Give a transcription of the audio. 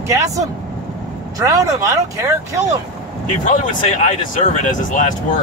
Gas him. Drown him. I don't care. Kill him. He probably would say, I deserve it, as his last word.